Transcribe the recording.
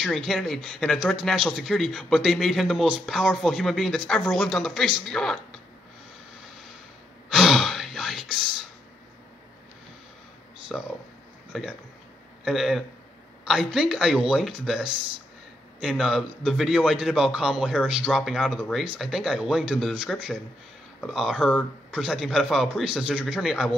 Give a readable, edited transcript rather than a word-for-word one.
Candidate and a threat to national security, but they made him the most powerful human being that's ever lived on the face of the earth. Yikes. So, again, and I think I linked this in the video I did about Kamala Harris dropping out of the race. I think I linked in the description her protecting pedophile priests as district attorney. I will